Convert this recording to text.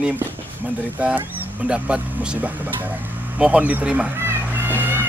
Ini menderita, mendapat musibah kebakaran. Mohon diterima.